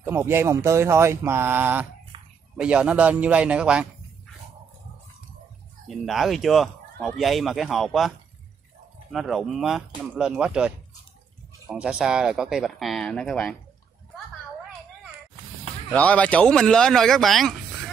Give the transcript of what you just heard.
Có một dây mồng tươi thôi mà bây giờ nó lên như đây nè các bạn. Nhìn đã ghê chưa? Một giây mà cái hột á nó rụng á, nó lên quá trời. Còn xa xa là có cây bạch hà nữa các bạn. Rồi bà chủ mình lên rồi các bạn.